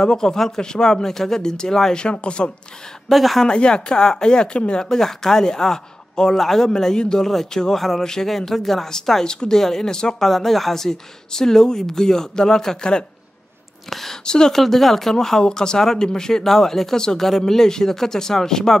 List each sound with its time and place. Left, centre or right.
0.0 s speech: centre
3.1 s speech: centre
3.4 s speech: left
4.8 s speech: centre
10.2 s speech: centre
13.8 s a sound: centre
14.2 s speech: left
14.5 s speech: centre